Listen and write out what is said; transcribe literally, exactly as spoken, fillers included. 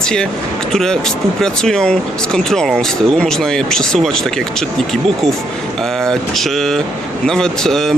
Które współpracują z kontrolą z tyłu. Można je przesuwać tak jak czytnik e-booków, e, czy nawet e,